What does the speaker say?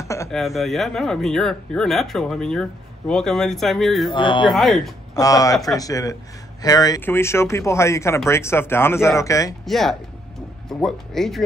And yeah, no, I mean, you're a natural. I mean, you're welcome anytime here. You're hired. Oh, I appreciate it. Harry, can we show people how you kind of break stuff down? Is that okay? Yeah. What Adrian